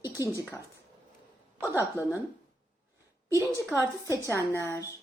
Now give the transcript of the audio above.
İkinci kart. Odaklanın. Birinci kartı seçenler.